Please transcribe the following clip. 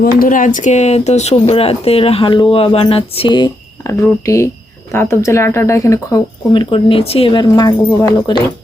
বন্ধুরা, আজকে তো শুভরাতের হালুয়া বানাচ্ছি আর রুটি। তো আতপ চালের আটাটা এখানে কুমির করে নিয়েছি, এবার মাখবো ভালো করে।